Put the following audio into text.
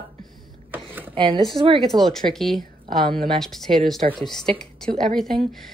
And this is where it gets a little tricky. The mashed potatoes start to stick to everything.